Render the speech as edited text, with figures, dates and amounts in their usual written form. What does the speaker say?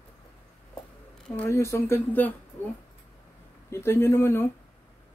Ayos, ang ganda. Oh. Kita nyo naman, oh.